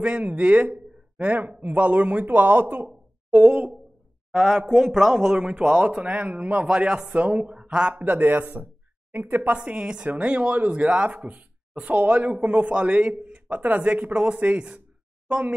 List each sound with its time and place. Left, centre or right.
0.0 s speech: right
4.3 s speech: centre
5.9 s speech: right
7.9 s speech: right
9.6 s speech: centre